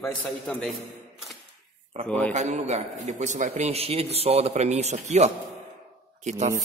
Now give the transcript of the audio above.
Vai sair também. Para colocar no lugar. E depois você vai preencher de solda para mim isso aqui, ó. Que tá.